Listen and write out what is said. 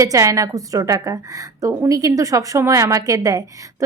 চায় না খুচরো টাকা, তো উনি কিন্তু সব সময় আমাকে দেয়। তো।